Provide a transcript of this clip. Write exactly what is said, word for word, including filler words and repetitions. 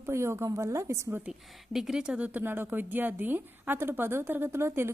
ఉపయోగం వల్ల విస్మృతి. డిగ్రీ చదువుతున్నాడు ఒక విద్యార్థి. అతడు పదో తరగతిలో తెలుగు.